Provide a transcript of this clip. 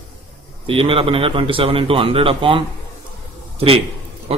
तो ये मेरा बनेगा 27 into 100 upon 3।